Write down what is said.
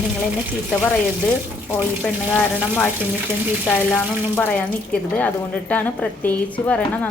നിങ്ങളെന്നെ ചീത്ത പറയരുത്. ഓ, ഈ പെണ്ണ് കാരണം വാഷിംഗ് മെഷീൻ ചീത്തയല്ല എന്നൊന്നും പറയാൻ നിൽക്കരുത്. അതുകൊണ്ടിട്ടാണ് പ്രത്യേകിച്ച് പറയണത്.